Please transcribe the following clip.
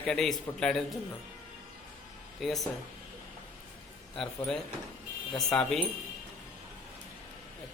এটা স্পট লাইটের জন্য, ঠিক আছে। তারপরে এটা চাবি।